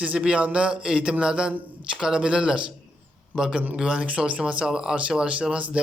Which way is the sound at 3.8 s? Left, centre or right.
Right.